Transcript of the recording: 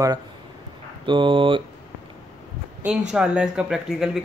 तो इंशाअल्लाह इसका प्रैक्टिकल भी।